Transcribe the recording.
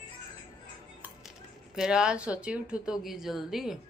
फिर आज सोची उठूं तो गी जल्दी।